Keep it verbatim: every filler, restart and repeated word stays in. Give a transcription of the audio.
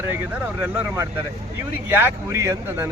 ಆಗಿದ್ದಾರೆ, ಅವರೆಲ್ಲರೂ ಮಾಡ್ತಾರೆ. ಇವ್ರಿಗೆ ಯಾಕೆ ಉರಿ ಅಂತ ನನಗೆ.